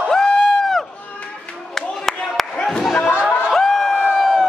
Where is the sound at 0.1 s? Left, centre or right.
Centre.